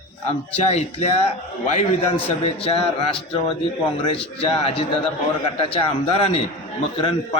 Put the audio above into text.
आमच्या इथल्या वाई विधानसभेच्या राष्ट्रवादी काँग्रेसच्या अजितदादा पवार गटाच्या आमदाराने मकरंद.